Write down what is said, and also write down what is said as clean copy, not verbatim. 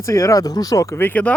Цей ряд грушок викидаю.